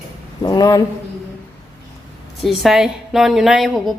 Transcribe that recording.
น้องนอน สีใสนอนอยู่ในผมบ่